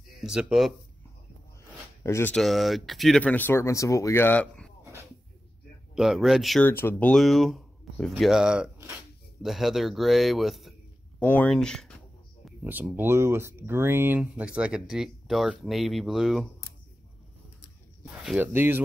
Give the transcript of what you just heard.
Zip up. There's just a few different assortments of what we got. Got red shirts with blue. We've got the heather gray with orange. With some blue with green. Looks like a deep dark navy blue. We got these.